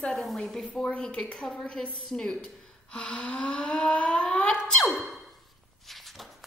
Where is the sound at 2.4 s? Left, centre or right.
Left.